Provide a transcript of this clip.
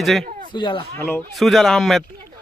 যে সুজালা। হ্যালো। সুজাল আহমেদ।